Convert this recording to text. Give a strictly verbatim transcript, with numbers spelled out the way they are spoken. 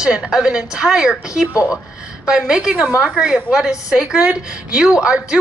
Of an entire people. By making a mockery of what is sacred, you are doing.